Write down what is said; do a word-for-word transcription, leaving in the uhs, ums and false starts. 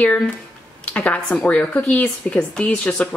Here, I got some Oreo cookies because these just look